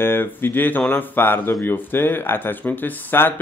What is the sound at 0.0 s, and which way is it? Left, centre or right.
Speech, left.